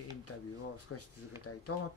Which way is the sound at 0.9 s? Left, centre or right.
Left.